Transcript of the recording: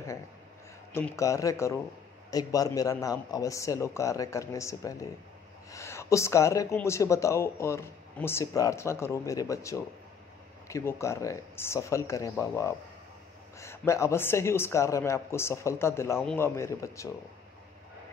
हैं। तुम कार्य करो, एक बार मेरा नाम अवश्य लो। कार्य करने से पहले उस कार्य को मुझे बताओ और मुझसे प्रार्थना करो मेरे बच्चों कि वो कार्य सफल करें बाबा आप। मैं अवश्य ही उस कार्य में आपको सफलता दिलाऊंगा मेरे बच्चों।